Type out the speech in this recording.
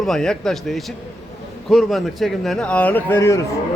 Kurban yaklaştığı için kurbanlık çekimlerine ağırlık veriyoruz.